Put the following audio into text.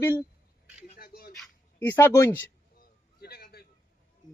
বিল ইসাগঞ্জ।